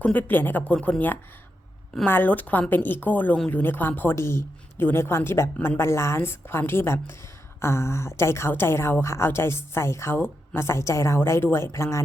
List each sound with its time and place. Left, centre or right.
0.0 s a woman's voice: left
4.1 s a woman's voice: left